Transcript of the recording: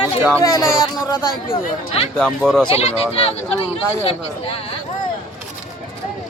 150. 200 ரூபா தான் விற்கிது. 150 ரூபா சொல்லுங்க. வாங்க வாங்க. காய்.